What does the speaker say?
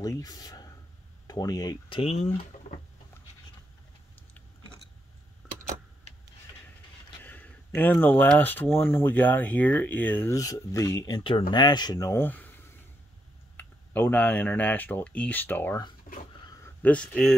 Leaf 2018. And the last one we got here is the International 09 International eStar. This is